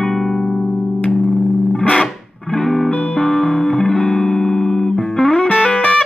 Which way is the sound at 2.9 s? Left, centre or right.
Left.